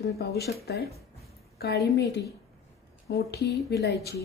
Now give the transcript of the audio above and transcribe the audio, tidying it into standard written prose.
तुम्ही पाहू शकताय काळी मिरी, मोठी विलायची.